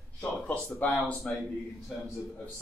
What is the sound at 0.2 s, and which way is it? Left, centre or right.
Speech, left.